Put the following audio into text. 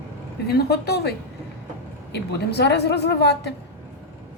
Він готовий. І будемо зараз розливати.